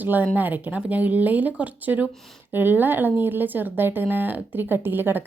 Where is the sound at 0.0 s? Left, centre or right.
Right.